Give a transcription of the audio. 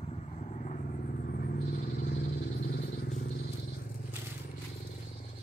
(no speech)